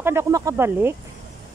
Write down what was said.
Hindi ako makabalik.